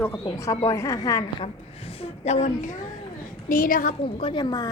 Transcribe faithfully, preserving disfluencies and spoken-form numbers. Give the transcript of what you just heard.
อยู่กับผมคาร์บอยห้าห้านะครับ แล้ววัน นี้นะครับผมก็จะมา